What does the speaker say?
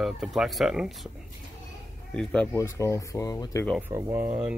The black satins. These bad boys going for, what they going for?